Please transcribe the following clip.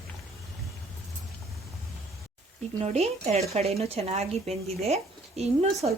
ಈಗ ನೋಡಿ, ಎರಡು ಕಡೆನೂ ಚೆನ್ನಾಗಿ ಬೆಂದಿದೆ. ಇನ್ನೂ ಸ್ವಲ್ಪ.